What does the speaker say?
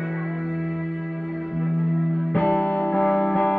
(no speech)